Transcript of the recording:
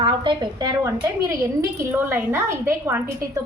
ఆవకాయ పెట్టారు అంటే మీరు ఎన్ని కిలోలైనా ఇదే క్వాంటిటీతో.